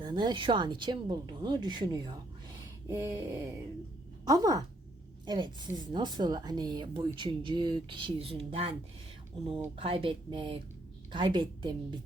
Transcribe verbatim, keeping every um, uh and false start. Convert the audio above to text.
Şu an için bulduğunu düşünüyor. Ee, ama evet, siz nasıl hani bu üçüncü kişi yüzünden onu kaybetme, kaybettim,